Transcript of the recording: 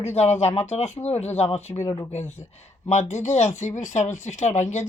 যারা জামাতের আসলে এটা জামাত শিবিরে ঢুকে গেছে। মাঝে দিয়ে এনসিপির সেভেন সিস্টার ভাঙ্গিয়ে।